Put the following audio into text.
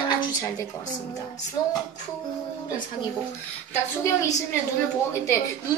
아주 잘 될 것 같습니다. 스노우쿨은 사기고, 일단 수경이 있으면 눈을 보호하기 때문에.